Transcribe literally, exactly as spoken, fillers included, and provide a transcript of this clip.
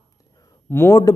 মোট।